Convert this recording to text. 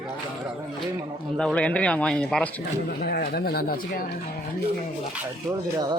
இந்த உள்ள என்ட்ரி வாங்குவாங்க ஃபாரஸ்ட். தோல் தெரியாதா?